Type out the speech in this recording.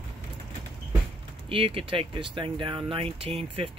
You could take this thing down 19, 50